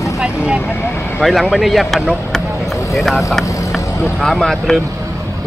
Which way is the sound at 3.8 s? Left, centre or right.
Left.